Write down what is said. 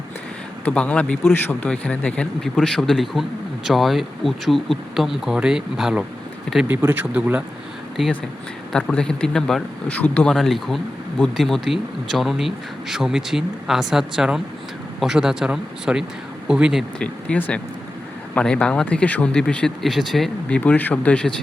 তো বাংলা বিপরীত শব্দ এখানে দেখেন, বিপরীত শব্দ লিখুন, জয়, উঁচু, উত্তম, ঘরে, ভালো, এটার বিপরীত শব্দগুলা, ঠিক আছে। তারপর দেখেন 3 নাম্বার, শুদ্ধ বানান লিখুন, বুদ্ধিমতী, জননী, সমীচীন, আসাচারণ, অসদাচরণ, সরি অভিনেত্রী, ঠিক আছে। মানে বাংলা থেকে সন্ধি বিচ্ছেদ এসেছে, বিপরীত শব্দ এসেছে।